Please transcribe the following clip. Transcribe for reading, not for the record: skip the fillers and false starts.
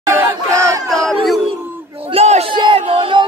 Canta più, lo scemo non.